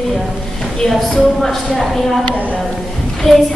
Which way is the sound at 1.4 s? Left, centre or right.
Centre.